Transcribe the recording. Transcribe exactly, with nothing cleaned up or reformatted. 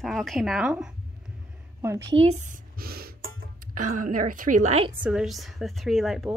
It all came out one piece. Um, there are three lights, so there's the three light bulbs.